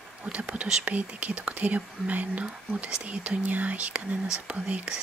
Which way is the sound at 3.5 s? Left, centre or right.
Right.